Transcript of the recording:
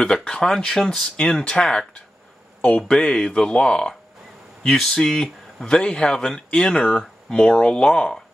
With a conscience intact, obey the law. You see, they have an inner moral law.